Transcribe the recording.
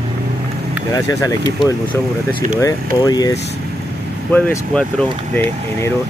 Gracias al equipo del Museo Popular de Siloé. Hoy es jueves 4 de enero.